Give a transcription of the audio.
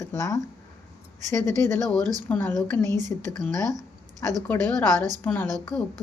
சேர்த்துக்கலாம். சேர்த்துட்டு இதில் ஒரு ஸ்பூன் அளவுக்கு நெய் சேர்த்துக்குங்க. அது கூடவே ஒரு அரை ஸ்பூன் அளவுக்கு உப்பு.